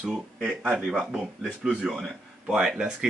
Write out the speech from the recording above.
Su e arriva, boom, l'esplosione. Poi la scritta.